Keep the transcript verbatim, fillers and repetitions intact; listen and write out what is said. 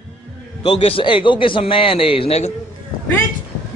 Go get some, hey, go get some mayonnaise, nigga. Bitch.